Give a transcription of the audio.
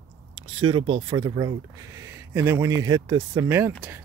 suitable for the road. And then when you hit the cement,